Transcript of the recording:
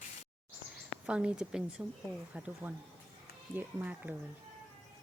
ฝั่งนี้จะเป็นส้มโอค่ะทุกคน เยอะมากเลย